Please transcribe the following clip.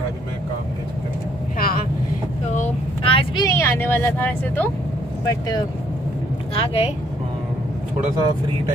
आज मैं काम के चक्कर में। हाँ, तो आज भी नहीं आने वाला था वैसे तो, बट आ गए। हाँ, थोड़ा सा फ्री।